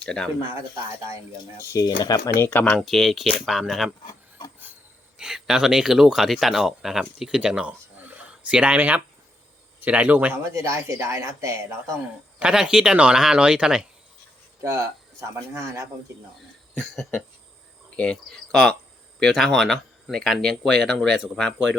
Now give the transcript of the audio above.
จะดำ ขึ้นมาก็จะตายตายอย่างเดียวนะครับ โอเคนะครับ อันนี้กำลัง KK ฟาร์มนะครับ แล้วส่วนนี้คือลูกเขาที่ตัดออกนะครับ ที่ขึ้นจากหน่อ ใช่แล้ว เสียดายไหมครับ เสียดายลูกไหม ถามว่าเสียดายเสียดายนะครับ แต่เราต้อง ถ้าคิดหน่อละ500เท่าไหร่ ก็3,500นะครับเพราะมันติดหน่อนะ โอเค ก็เป็นอุทาหรณ์เนาะในการเลี้ยงกล้วยก็ต้องดูแลสุขภาพกล้วยด้วย